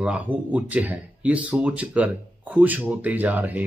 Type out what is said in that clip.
राहु उच्च है, ये सोचकर खुश होते जा रहे।